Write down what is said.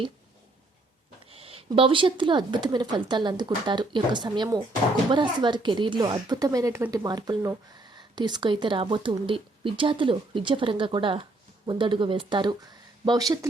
భవిష్యత్తులో అద్భుతమైన ఫలితాలను అందుకుంటారు. ఈ యొక్క సమయము కుంభరాశి వారి కెరీర్లో అద్భుతమైనటువంటి మార్పులను తీసుకువైతే రాబోతూ ఉంది. విద్యార్థులు విద్యాపరంగా కూడా ముందడుగు వేస్తారు. భవిష్యత్తులో.